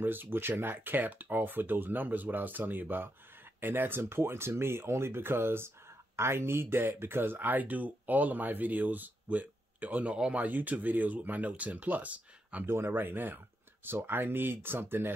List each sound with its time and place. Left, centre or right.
0.0 s speech: right
12.6 s speech: right
12.9 s speech: right